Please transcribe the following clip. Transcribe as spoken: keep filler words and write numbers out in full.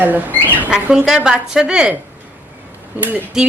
এখনকার বাচ্চাদের টিভি।